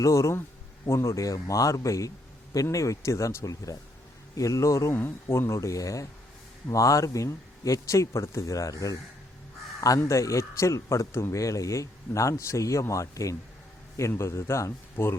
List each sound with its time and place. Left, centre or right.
0.0 s a man's voice: left
4.9 s speech: left
10.0 s speech: left
14.1 s speech: left